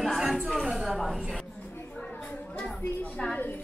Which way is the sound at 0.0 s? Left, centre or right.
Centre.